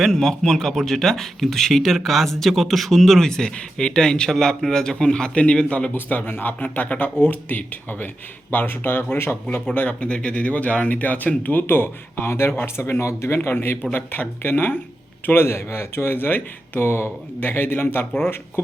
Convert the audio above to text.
মখমল কাপড় যেটা, কিন্তু সেইটার কাজ যে কত সুন্দর হয়েছে, এইটা ইনশাল্লাহ আপনারা যখন হাতে নেবেন তাহলে বুঝতে পারবেন আপনার টাকাটা ওর্থ it হবে। 1200 টাকা করে সবগুলো প্রোডাক্ট আপনাদেরকে দিয়ে দেবো। যারা নিতে আছেন দ্রুত আমাদের হোয়াটসঅ্যাপে নক দিবেন, কারণ এই প্রোডাক্ট থাকে না, চলে যায় ভাই, চলে যায়। তো দেখাই দিলাম, তারপরও খুব।